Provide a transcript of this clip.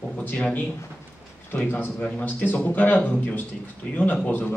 こちらに太い管足がありまして、そこから分岐をしていくというような構造が。